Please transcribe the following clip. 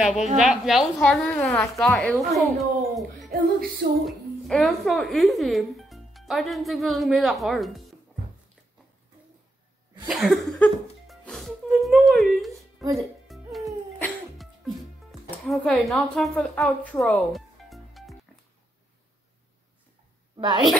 Yeah, well, that was harder than I thought. It looks so, I know. It looks so easy. It looks so easy. I didn't think it was gonna be that hard. The noise. What is it? Okay, now time for the outro. Bye.